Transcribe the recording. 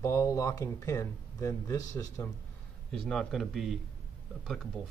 Ball locking pin, then this system is not going to be applicable.